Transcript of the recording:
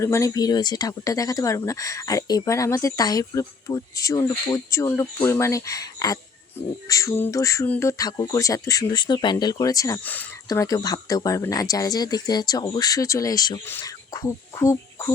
পরিমাণে ভিড় হয়েছে, ঠাকুরটা দেখাতে পারবো না। আর এবার আমাদের তাহিরপুরে প্রচণ্ড প্রচণ্ড পরিমাণে এত সুন্দর সুন্দর ঠাকুর করেছে, এত সুন্দর সুন্দর প্যান্ডেল করেছে না, তোমরা কেউ ভাবতেও পারবে না। আর যারা যারা দেখতে যাচ্ছ অবশ্যই চলে এসো, খুব খুব খুব।